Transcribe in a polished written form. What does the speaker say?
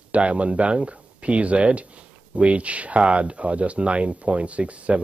Diamond Bank, PZ, which had just 9.67.